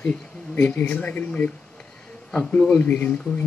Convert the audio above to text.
हेर्दाखेरि म एक ग्लोबल भेरिएन्टको।